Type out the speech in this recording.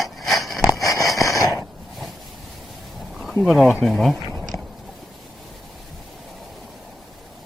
큰 거 나왔습니다.